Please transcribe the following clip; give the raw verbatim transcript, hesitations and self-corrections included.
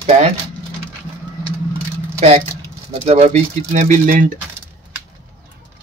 Pant pack, मतलब अभी कितने भी लिंट।